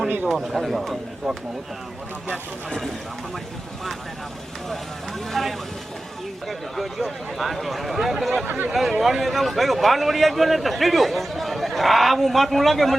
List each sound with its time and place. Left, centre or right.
0.3 s a man's voice: centre
2.3 s speech: centre
5.3 s a man's voice: centre
8.4 s speech: right
8.7 s a man's voice: centre